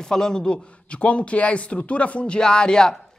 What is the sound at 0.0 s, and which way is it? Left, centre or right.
A man's voice, centre.